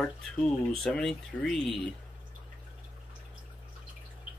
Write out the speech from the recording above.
273.